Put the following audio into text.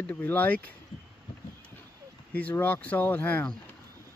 That we like. He's a rock solid hound.